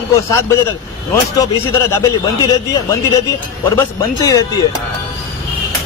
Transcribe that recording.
को 7 बजे तक नॉन स्टॉप इसी तरह दाबेली बनती रहती है, बनती रहती है और बस बनती ही रहती है।